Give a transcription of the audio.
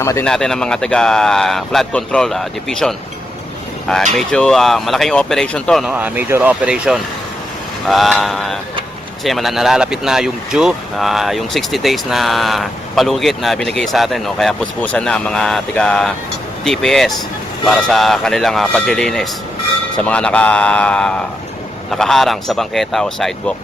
Kasama din natin ang mga taga Flood Control Division. Medyo malaking operation to, no? Major operation. Kasi nalalapit na yung due, yung 60 days na palugit na binigay sa atin, no? Kaya puspusan na ang mga taga DPS para sa kanilang paglilinis sa mga nakaharang sa bangketa o sidewalk.